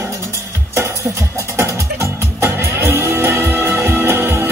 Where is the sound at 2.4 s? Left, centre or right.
Right.